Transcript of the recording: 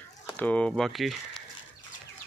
तो बाकी।